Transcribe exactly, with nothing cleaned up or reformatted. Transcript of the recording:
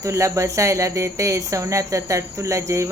तुला बसायला देते सोन्याचं ताट तुला जेव.